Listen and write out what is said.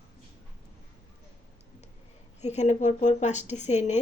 এখানে পরপর 5টি চেনে।